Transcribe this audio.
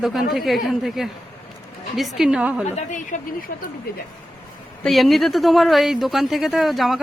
দোকান থেকে এখান থেকে বিস্কিট নেওয়া হলো। তাতে এইসব জিনিসপত্র ঢুকে যায়। তো এমনিতে তো তোমার ওই দোকান থেকে তো জামা।